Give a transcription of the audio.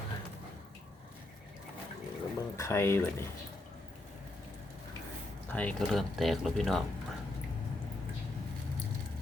เบิ่งไข่บัดนี้ ไข่ก็เริ่มแตกแล้วพี่น้อง